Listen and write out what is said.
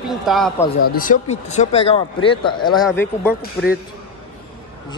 Pintar, rapaziada. E se eu pegar uma preta, ela já vem com o banco preto.